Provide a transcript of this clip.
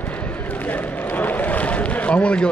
I want to go.